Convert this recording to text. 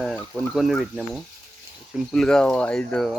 కొన్ని కొన్ని పెట్టినాము. సింపుల్గా 5.